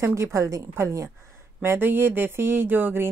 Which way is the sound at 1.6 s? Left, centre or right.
Right.